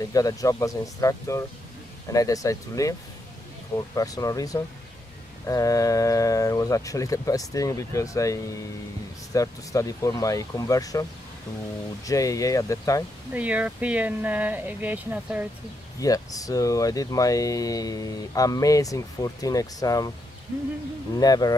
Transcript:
I got a job as an instructor and I decided to leave for personal reason. And it was actually the best thing because I started to study for my conversion to JAA at that time. The European Aviation Authority. Yeah, so I did my amazing 14 exam, never